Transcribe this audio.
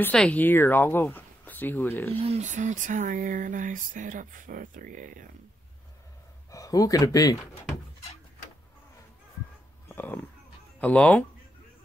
You stay here. I'll go see who it is. I'm so tired. I stayed up for 3 a.m. Who could it be? Hello?